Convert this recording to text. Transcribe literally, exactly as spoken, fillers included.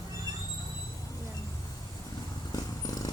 Ayan.